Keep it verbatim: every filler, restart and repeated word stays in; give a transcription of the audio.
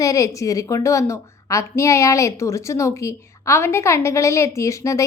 നേരെ ചീറിക്കൊണ്ടുവന്നു. അഗ്നി അയാളെ തുറിച്ചു നോക്കി. അവന്റെ കണ്ണുകളിലെ തീക്ഷ്ണത.